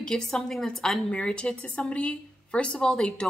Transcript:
Give something that's unmerited to somebody, first of all, they don't.